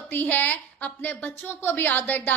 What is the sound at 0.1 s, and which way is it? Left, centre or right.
A woman's voice, left.